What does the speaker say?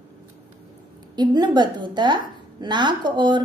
Ibn Battuta नाक और